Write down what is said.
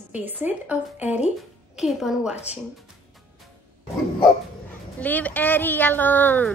Visit of Eddie, keep on watching. Leave Eddie alone.